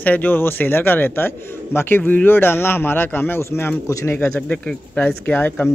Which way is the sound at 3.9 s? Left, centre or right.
Left.